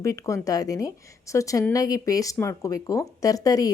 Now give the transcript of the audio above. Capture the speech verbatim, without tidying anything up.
ರುಬ್ಬಿಟ್ಕೊತಾ ಇದ್ದೀನಿ. ಸೊ ಚೆನ್ನಾಗಿ ಪೇಸ್ಟ್ ಮಾಡ್ಕೋಬೇಕು, ತರ್ತರಿ.